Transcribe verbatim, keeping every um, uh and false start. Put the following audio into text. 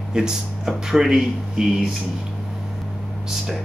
It's a pretty easy step.